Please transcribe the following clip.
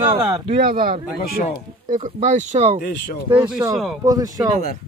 2000, 2100, 2200, 2300, 2300, 2500।